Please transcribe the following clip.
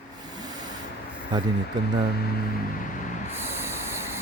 발인이 끝난.